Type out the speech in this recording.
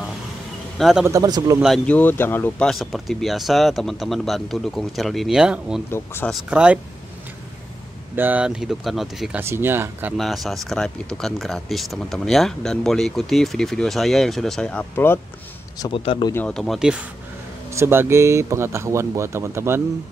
Nah teman-teman, sebelum lanjut jangan lupa seperti biasa teman-teman bantu dukung channel ini ya untuk subscribe dan hidupkan notifikasinya, karena subscribe itu kan gratis teman-teman ya. Dan boleh ikuti video-video saya yang sudah saya upload seputar dunia otomotif sebagai pengetahuan buat teman-teman.